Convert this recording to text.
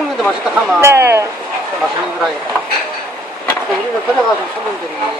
근데 맛있다 하면 네. 맛있는 거라. 우리는 그래가지고 손님들이.